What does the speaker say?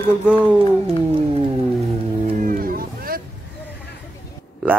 Go, go.